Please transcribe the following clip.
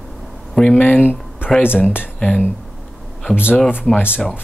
Remain present and observe myself.